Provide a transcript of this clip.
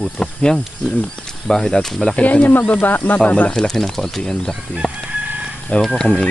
Puto. Yan, yung bahay dati. Malaki-laki Ayan yung mababa, mababa. Oh, malaki-laki ng konti yan dati. Ewan ko kung may